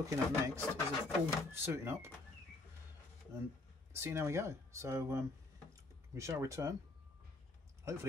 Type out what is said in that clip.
Looking at next is a full suiting up and seeing how we go. So we shall return. Hopefully.